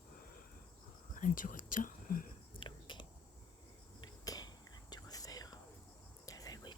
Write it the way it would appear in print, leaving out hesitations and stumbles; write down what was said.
안 죽었죠? 이렇게 안 죽었어요. 잘 살고.